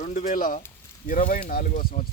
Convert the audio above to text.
2024వ సంవత్సరం.